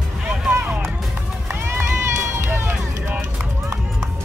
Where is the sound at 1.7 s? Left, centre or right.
Right.